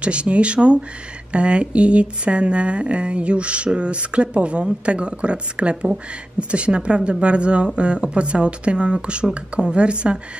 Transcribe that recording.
Wcześniejszą i cenę już sklepową, tego akurat sklepu, więc to się naprawdę bardzo opłacało. Tutaj mamy koszulkę Conversa.